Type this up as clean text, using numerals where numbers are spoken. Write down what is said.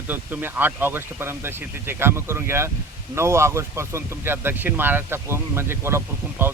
तर तुम्ही 8 ऑगस्टपर्यंत शेतीचे कामं करून घ्या. 9 ऑगस्टपासून तुमच्या दक्षिण महाराष्ट्राकडून म्हणजे कोल्हापूरकडून पाऊस.